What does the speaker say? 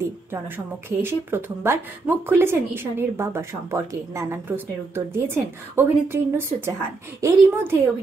জনসমক্ষে এসে প্রথমবার মুখ খুলেছেন ঈশানের বাবা সম্পর্কে। নানান প্রশ্নের উত্তর দিয়েছেন অভিনেত্রী নুসরত জাহান। এরই মধ্যে।